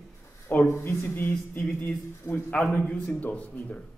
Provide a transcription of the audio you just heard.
Or VCDs, DVDs, we are not using those neither.